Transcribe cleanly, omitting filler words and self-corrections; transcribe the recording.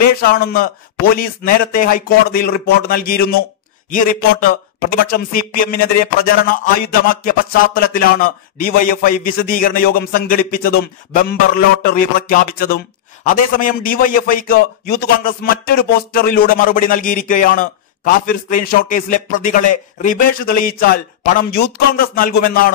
റിബേഷാണെന്ന് police നേരത്തെ ഹൈക്കോടതിയിൽ report നൽകിയിരുന്നു. ഈ റിപ്പോർട്ട് പ്രതിപക്ഷം CPM-നെതിരെ പ്രചരണ ആയുധമാക്കിയ പശ്ചാത്തലത്തിലാണ് ഡിവൈഎഫ്ഐ വിശദീകരണ യോഗം സംഘടിപ്പിച്ചതും ബമ്പർ ലോട്ടറി പ്രഖ്യാപിച്ചതും. അതേസമയം ഡിവൈഎഫ്ഐക്ക് യൂത്ത് കോൺഗ്രസ് മറ്റൊരു പോസ്റ്ററിലൂടെ മറുപടി നൽകിയിരിക്കുകയാണ്. കാഫിർ സ്ക്രീൻഷോട്ട് കേസിലെ പ്രതികളെ റിബേഷ് തെളിയിച്ചാൽ പണം യൂത്ത് കോൺഗ്രസ് നൽകുമെന്നാണ്.